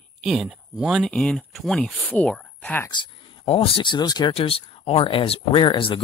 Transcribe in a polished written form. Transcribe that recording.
In 1 in 24 packs. All 6 of those characters are as rare as the